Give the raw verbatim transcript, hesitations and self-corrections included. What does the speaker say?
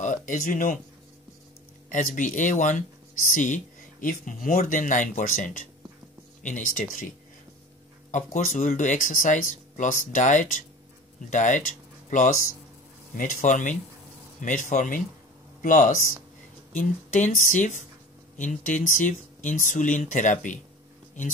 Uh, as we know, H b A one C if more than nine percent in step three, of course we will do exercise plus diet, diet plus metformin, metformin plus intensive, intensive insulin therapy.